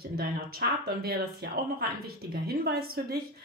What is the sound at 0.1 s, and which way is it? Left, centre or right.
Speech, right.